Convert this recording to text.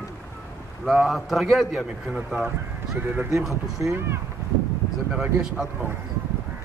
לטרגדיה מבחינתם של ילדים חטופים, זה מרגש עד דמעות.